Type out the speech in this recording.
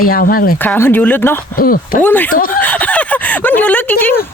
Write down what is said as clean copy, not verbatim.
ยาวมากเลย ขามันอยู่ลึกเนาะ เออ อุ้ยมันอยู่ลึกจริงๆ